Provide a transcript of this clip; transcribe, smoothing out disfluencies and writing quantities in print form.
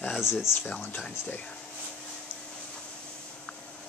As it's Valentine's Day.